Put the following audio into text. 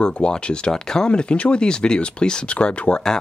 Watches.com, and if you enjoy these videos, please subscribe to our app.